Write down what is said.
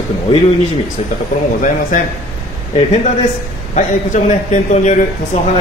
のオイルにじみ、そういったところもございません。フェンダーです。はい、こちらもね、店頭による塗装剥が